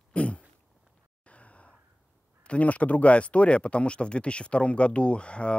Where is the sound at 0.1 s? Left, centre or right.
Left.